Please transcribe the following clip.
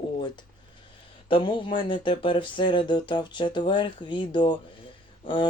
От. Тому в мене тепер в середу та в четверг відео.